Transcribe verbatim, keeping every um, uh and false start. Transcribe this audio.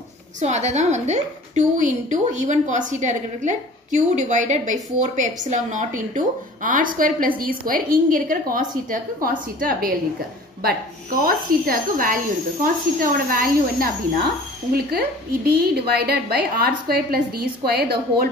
So அதை தான் வந்து two into E one cos theta இருக்கிறதுல Q divided by four pi epsilon naught into r square plus d square. இங்கே இருக்கிற cos தீட்டாக்கு cos theta அப்படியே எழுதிருக்கு. But cos தீட்டாக்கு value இருக்கு. Cos தீட்டாவோட value என்ன அப்படின்னா உங்களுக்கு d divided by r square plus d square the whole.